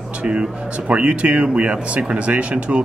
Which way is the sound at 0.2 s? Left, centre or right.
Right.